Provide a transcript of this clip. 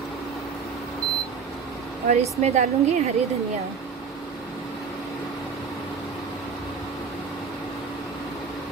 और इसमें डालूंगी हरी धनिया।